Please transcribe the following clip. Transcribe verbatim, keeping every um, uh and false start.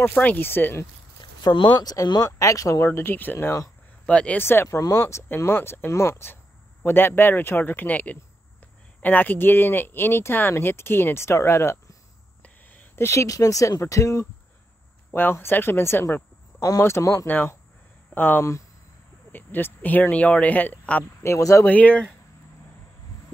Where Frankie's sitting for months and months, actually where the Jeep's sitting now, but it sat for months and months and months with that battery charger connected. And I could get in at any time and hit the key and it'd start right up. This Jeep's been sitting for two, well, it's actually been sitting for almost a month now. Um, just here in the yard. It had, I, it was over here.